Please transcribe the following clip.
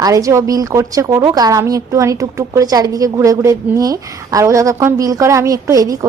আর এই যে ও বিল করছে করুক, আর আমি একটুখানি টুকটুক করে চারিদিকে ঘুরে ঘুরে নিই। আর ও যতক্ষণ বিল করে আমি একটু এদিক।